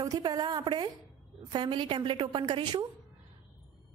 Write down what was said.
સૌથી પહેલાં આપણે family template open કરીશું.